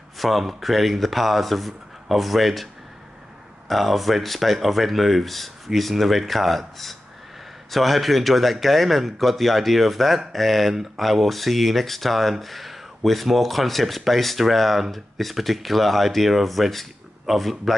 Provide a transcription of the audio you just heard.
from creating the paths of red moves using the red cards. So I hope you enjoyed that game and got the idea of that, and I will see you next time with more concepts based around this particular idea of black.